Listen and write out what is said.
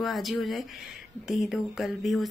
आज ही हो जाए, नहीं तो कल भी हो।